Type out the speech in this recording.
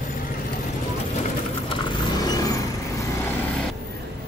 (no speech)